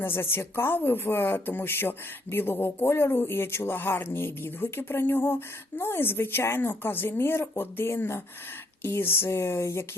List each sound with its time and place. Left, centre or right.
0.0 s speech: left